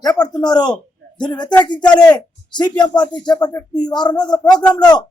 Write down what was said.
చేపడుతున్నారు. దీన్ని వ్యతిరేకించాలి. CPM party చేపట్టే ఈ వారం రోజుల ప్రోగ్రాంలో.